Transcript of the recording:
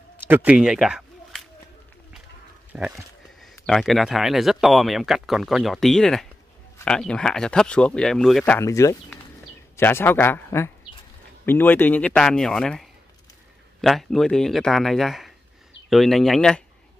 Cực kỳ nhạy cảm. Đấy. Đây, cây na thái này rất to mà em cắt còn có nhỏ tí đây này. Đấy, em hạ cho thấp xuống, bây giờ em nuôi cái tàn bên dưới. Chả sao cả. Đấy. Mình nuôi từ những cái tàn nhỏ này này. Đây, nuôi từ những cái tàn này ra. Rồi này nhánh đây.